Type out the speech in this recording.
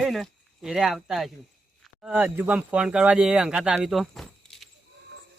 ને એને આવતા હશું. હજુ પણ ફોન કરવા દે, અંકાત આવી તો.